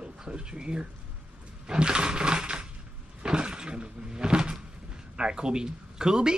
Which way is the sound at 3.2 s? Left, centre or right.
Right.